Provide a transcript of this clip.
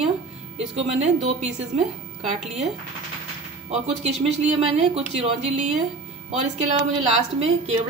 इसको मैंने 2 पीसेस में काट लिए और कुछ किशमिश लिए मैंने, कुछ चिरौंजी ली है और इसके अलावा मुझे लास्ट में केवड़ा।